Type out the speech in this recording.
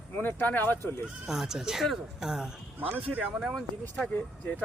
মনের টানে আবার চলে এসেছি। আচ্ছা আচ্ছা। বুঝতে পেরেছো? হ্যাঁ। মানুষের এমন এমন জিনিস থাকে যে এটা।